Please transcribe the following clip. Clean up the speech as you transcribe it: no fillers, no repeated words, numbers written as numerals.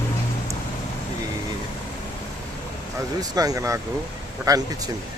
అది చూసినాక నాకు ఒకటి అనిపించింది.